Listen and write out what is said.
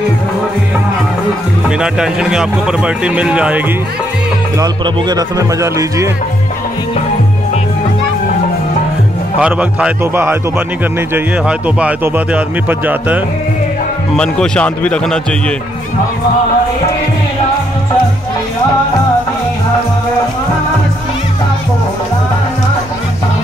बिना टेंशन के आपको प्रॉपर्टी मिल जाएगी। फिलहाल प्रभु के रथ में मजा लीजिए। हर वक्त हाय तोबा हाय तोबा नहीं करनी चाहिए, हाय तोबा हाय तोबा से आदमी फंस जाता है। मन को शांत भी रखना चाहिए।